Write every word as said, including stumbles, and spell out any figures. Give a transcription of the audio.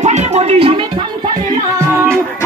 Body, me tan.